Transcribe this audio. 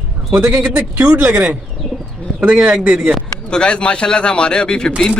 वो देखें कितने क्यूट लग रहे हैं, वो देखें एग दे दिया। तो गाइस माशाल्लाह से हमारे अभी 15।